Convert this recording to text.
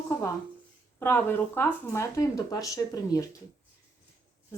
Рукава. Правий рукав вметуємо до першої примірки.